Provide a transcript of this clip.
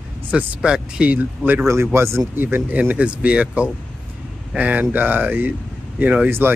Suspect he literally wasn't even in his vehicle. And, you know, he's like,